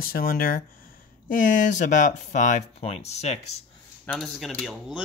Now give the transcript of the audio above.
Cylinder is about 5.6. Now this is going to be a little